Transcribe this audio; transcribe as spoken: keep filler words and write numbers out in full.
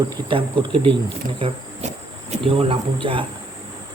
กดติดตามกดกระดิ่งนะครับ เดี๋ยววันหลังผมจะ